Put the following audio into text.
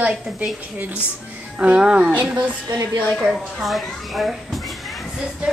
Like the big kids. Oh. Annabelle's gonna be like our sister.